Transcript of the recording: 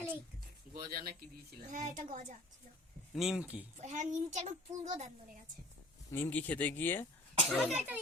গজা না কি দিয়েছিলাম? হ্যাঁ, এটা গজা ছিল। নিমকি। হ্যাঁ, নিমকি একদম পুরো দাঁত মরে গেছে। নিমকি খেতে গিয়ে।